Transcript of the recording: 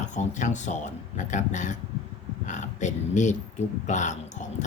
ของช่างสอนนะครับนะ เป็นมีดยุคกลางของ